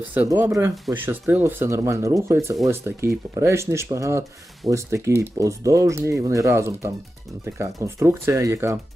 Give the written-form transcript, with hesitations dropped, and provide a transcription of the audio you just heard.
Все добре, пощастило, все нормально рухається. Ось такий поперечний шпагат, ось такий поздовжній. Вони разом там така конструкція, яка.